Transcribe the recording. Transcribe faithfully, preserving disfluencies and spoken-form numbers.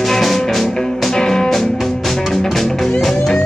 (no speech)